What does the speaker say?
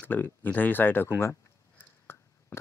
मतलब इधर ही साइड रखूँगा।